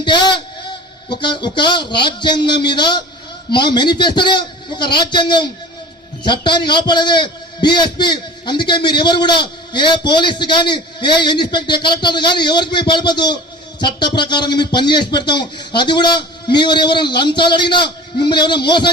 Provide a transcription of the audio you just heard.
అంటే ఒక రాజ్యాంగం మీద మా మేనిఫెస్టోనే ఒక రాజ్యాంగం, చట్టాన్ని కాపాడేదే బిఎస్పి. అందుకే మీరు ఎవరు కూడా ఏ పోలీసు కానీ, ఏ ఇన్స్పెక్టర్, ఏ కలెక్టర్ కానీ ఎవరికి మీరు భయపడద్దు. చట్ట ప్రకారంగా మీకు పని చేసి పెడతాం. అది కూడా మీరు ఎవరైనా లంచాలు అడిగినా, మిమ్మల్ని ఎవరైనా మోసం.